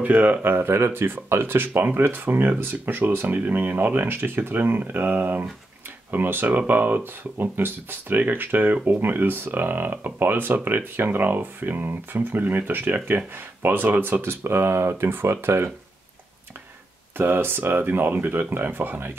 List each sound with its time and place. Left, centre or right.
0.0 s speech: right
17.2 s speech: right